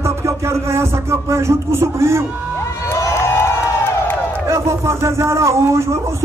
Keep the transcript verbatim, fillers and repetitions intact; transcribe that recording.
Porque eu quero ganhar essa campanha junto com o sobrinho. Eu vou fazer Zé Araújo, eu vou.